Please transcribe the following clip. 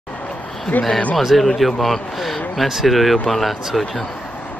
Nem, azért, hogy jobban, messziről jobban látszódjon.